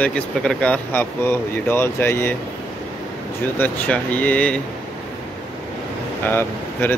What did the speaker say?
किस प्रकार का आपको ये डॉल चाहिए, जूता चाहिए, आप।